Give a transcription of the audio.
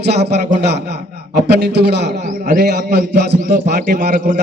నిరుత్సాహపడకుండా అప్పటి నుంచి కూడా అదే ఆత్మవిశ్వాసంతో పార్టీ మారకుండా.